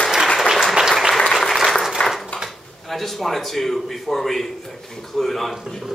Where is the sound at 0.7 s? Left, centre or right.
Centre.